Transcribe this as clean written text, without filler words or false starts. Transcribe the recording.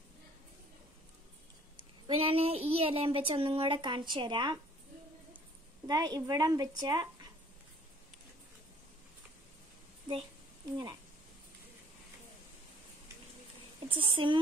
അപ്പൊ ഞാൻ ഈ ഇലയും വെച്ച് ഒന്നും കൂടെ കാണിച്ചു തരാം. ഇതാ ഇവിടം വെച്ച് ഇങ്ങനെ. It's.